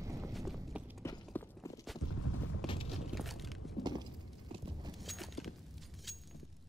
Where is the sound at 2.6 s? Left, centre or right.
Centre.